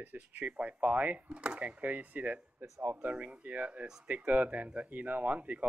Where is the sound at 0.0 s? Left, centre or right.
Right.